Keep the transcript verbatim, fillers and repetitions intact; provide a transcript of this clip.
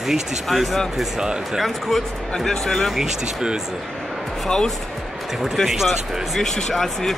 Richtig böse Alter, Pisser, Alter. Ganz kurz an der Stelle. Richtig böse. Faust. Der wurde das richtig war böse. Richtig assi.